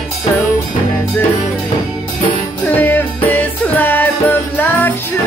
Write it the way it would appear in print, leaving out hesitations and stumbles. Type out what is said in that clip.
So pleasantly. Live this life of luxury.